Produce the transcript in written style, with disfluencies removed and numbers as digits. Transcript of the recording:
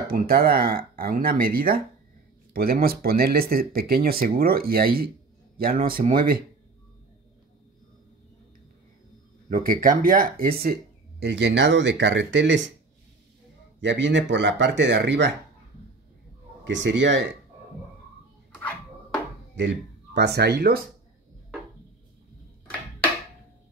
Apuntada a una medida, podemos ponerle este pequeño seguro y ahí ya no se mueve. Lo que cambia es el llenado de carreteles. Ya viene por la parte de arriba, que sería del pasahilos.